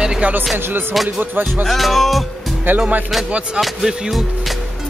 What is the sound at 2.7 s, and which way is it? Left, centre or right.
Speech, right.